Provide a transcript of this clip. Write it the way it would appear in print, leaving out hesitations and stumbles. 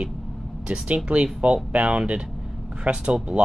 distinctly fault-bounded crustal block.